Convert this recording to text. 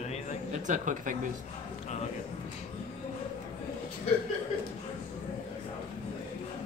Anything? It's a quick effect boost. Oh, okay.